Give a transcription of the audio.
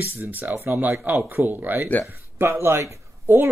himself, and I'm like, oh, cool, right? Yeah. But like, all